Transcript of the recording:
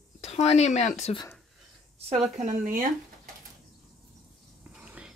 Tiny amounts of silicone in there.